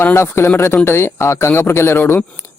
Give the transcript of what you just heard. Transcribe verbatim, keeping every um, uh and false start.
One and half kilometre అయితే ఉంటుంది ఆ గంగాపూర్కి వెళ్ళే రోడ్డు.